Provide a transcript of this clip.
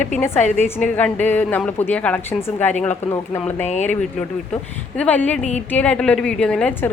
പിന്നെ സരിതേച്ചിനൊക്കെ കണ്ട് നമ്മൾ പുതിയ കളക്ഷൻസും കാര്യങ്ങളൊക്കെ നോക്കി നമ്മൾ നേരെ വീട്ടിലോട്ട് വിട്ടു. ഇത് വലിയ ഡീറ്റെയിൽ ആയിട്ടുള്ളൊരു വീഡിയോ ഒന്നുമില്ല.